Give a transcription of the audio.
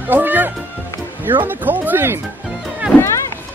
Oh, you're on the coal team. You can have that.